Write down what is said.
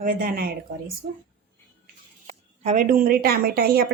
હવે ધાણા એડ કરીશું. હવે ડુંગળી ટામેટાં અહીં આપણે.